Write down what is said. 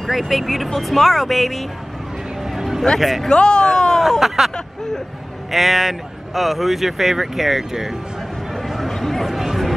Great big beautiful tomorrow, baby. Let's go! And, oh, who's your favorite character?